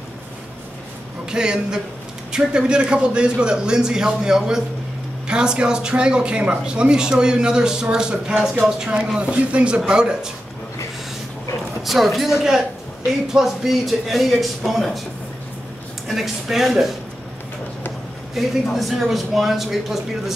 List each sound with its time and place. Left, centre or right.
1.3 s speech: centre
11.8 s a man's voice: centre
16.1 s a man's voice: centre
18.3 s a man's voice: centre